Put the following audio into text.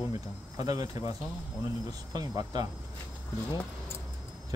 봅니다. 바닥에 대봐서 어느 정도 수평이 맞다. 그리고.